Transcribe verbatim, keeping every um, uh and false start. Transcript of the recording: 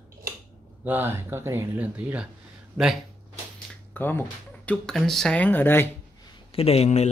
Rồi, có cái đèn này lên tí rồi. Đây, có một chút ánh sáng ở đây. Cái đèn này.